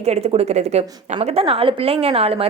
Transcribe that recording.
எடுத்து கொடுக்கறதுக்கு. நமக்கு தான் 4 பிள்ளைங்க 4.